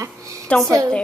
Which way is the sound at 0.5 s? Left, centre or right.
Left.